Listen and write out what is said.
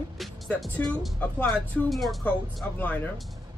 Step 2, apply 2 more coats of liner.